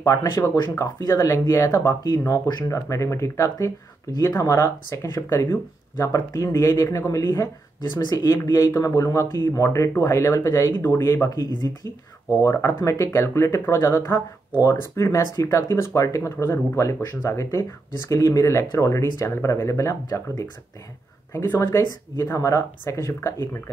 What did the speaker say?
Partnership का question काफ़ी ज़्यादा लेंथी आया था, बाकी 9 क्वेश्चन अर्थमेटिक में ठीक ठाक थे। तो ये था हमारा सेकंड शिफ्ट का रिव्यू, जहाँ पर 3 DI देखने को मिली है, जिसमें से एक DI तो मैं बोलूँगा कि moderate to high level पे जाएगी, 2 DI बाकी ईजी थी, और अर्थमेटिक कैलकुलेटिव थोड़ा ज़्यादा था, और स्पीड मैथ्स ठीक ठाक थी, बस क्वालिटी में थोड़ा सा रूट वाले क्वेश्चंस आ गए थे, जिसके लिए मेरे लेक्चर ऑलरेडी इस चैनल पर अवेलेबल है, आप जाकर देख सकते हैं। Thank you so much guys, ये था हमारा सेकंड शिफ्ट का 1 मिनट का।